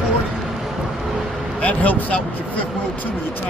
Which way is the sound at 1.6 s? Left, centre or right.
Left.